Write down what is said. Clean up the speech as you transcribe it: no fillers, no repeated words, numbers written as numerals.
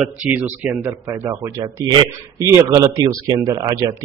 चीज़ उसके अंदर पैदा हो जाती है, ये गलती उसके अंदर आ जाती।